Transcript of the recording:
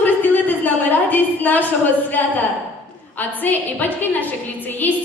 Розділити з нами радість нашого свята. А це і батьки наших ліцеїстів.